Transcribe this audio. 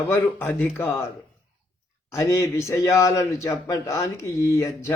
ఎవరు అధికారు అనే విషయాలను చెప్పటానికి ఈ.